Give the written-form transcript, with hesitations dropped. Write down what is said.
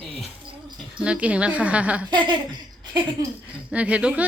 เราเก่งแล้วค่ะ โอเคลุกขึ้น